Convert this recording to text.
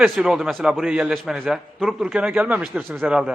Vesile oldu mesela buraya yerleşmenize? Durup dururken gelmemiştirsiniz herhalde.